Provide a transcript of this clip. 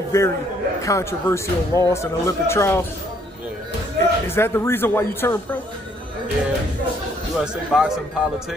Very controversial loss in Olympic trials. Yeah. Is that the reason why you turned pro? Yeah. USA boxing politics.